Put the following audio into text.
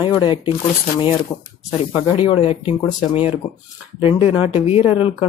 நாயோட ஆக்டிங் கூட செமையாக இருக்கும். சாரி, பகாடியோட ஆக்டிங் கூட செமையாக இருக்கும். ரெண்டு நாட்டு வீரர்களுக்கான.